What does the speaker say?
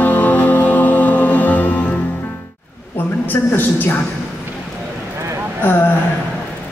我们真的是家人。